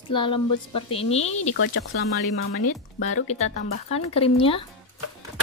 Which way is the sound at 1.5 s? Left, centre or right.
Left.